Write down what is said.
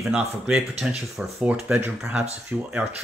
Even offer great potential for a fourth bedroom perhaps if you are.